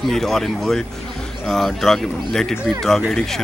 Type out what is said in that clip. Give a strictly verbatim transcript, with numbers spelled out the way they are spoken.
Or in world, uh, drug, let it be drug addiction.